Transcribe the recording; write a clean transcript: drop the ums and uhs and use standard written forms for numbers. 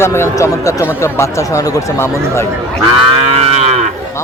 এখানে চমৎকার চমৎকার বাচ্চা সংগ্রহ করছে মামুন ভাই।